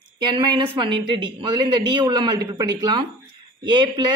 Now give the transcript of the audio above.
N minus 1 into d. முதல்ல இந்த d உள்ள மல்டிபிள் பண்ணிக்கலாம். A plus.